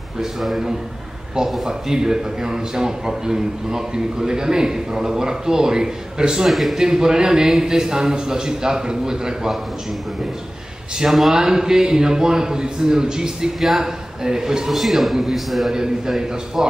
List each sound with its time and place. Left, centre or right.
0.2 s a man's voice: centre
1.7 s a man's voice: centre
6.5 s a man's voice: centre
6.8 s a man's voice: centre
11.0 s a man's voice: centre
14.7 s a man's voice: centre
15.7 s a man's voice: centre